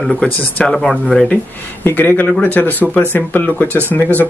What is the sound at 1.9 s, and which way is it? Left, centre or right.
Speech, left.